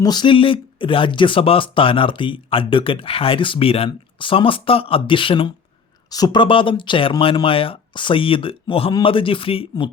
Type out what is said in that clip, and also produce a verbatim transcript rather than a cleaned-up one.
മുസ്ലിം league രാജ്യസഭാ സ്ഥാനാർത്ഥി advocate Haris Beeran സമസ്ത അധ്യക്ഷനും സുപ്രഭാതം ചെയർമാനുമായ സയ്യിദ് മുഹമ്മദ് ജിഫ്രി.